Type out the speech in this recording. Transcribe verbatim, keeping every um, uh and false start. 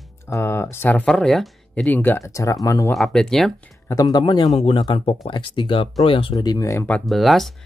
uh, server ya. Jadi enggak cara manual update-nya. Nah, teman-teman yang menggunakan Poco X tiga Pro yang sudah di M I U I empat belas,